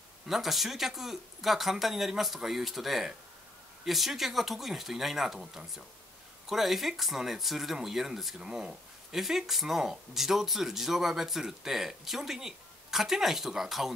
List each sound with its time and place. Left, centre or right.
0.3 s speech: centre
8.4 s speech: centre
9.1 s speech: centre